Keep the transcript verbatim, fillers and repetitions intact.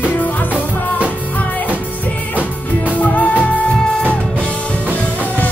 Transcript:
You are so bright, I see you.